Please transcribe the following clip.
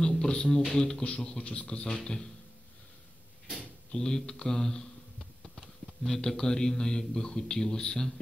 Ну, про саму плитку що хочу сказати. Плитка не така рівна, як би хотілося.